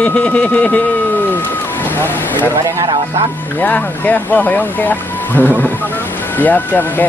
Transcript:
Jadi pada ngaraosan. Ya, oke, boh, hoyong oke ya. Siap, siap, oke.